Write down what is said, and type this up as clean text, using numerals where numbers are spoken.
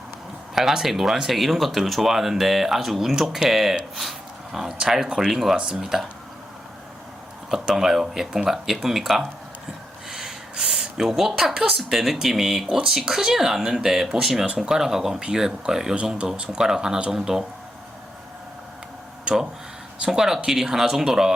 빨간색, 노란색 이런 것들을 좋아하는데 아주 운 좋게 잘 걸린 것 같습니다. 어떤가요? 예쁩니까? 요거 탁 폈을 때 느낌이 꽃이 크지는 않는데 보시면 손가락하고 한번 비교해 볼까요? 요 정도, 손가락 하나 정도. 저 손가락 길이 하나 정도라.